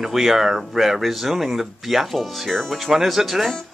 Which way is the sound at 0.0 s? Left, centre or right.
Centre.